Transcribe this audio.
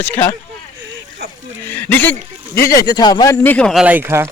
คะ ขอบคุณ ดิฉันอยากจะถามว่านี่คือผักอะไรคะ?